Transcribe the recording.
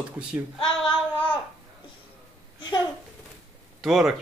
Откусил. Творог.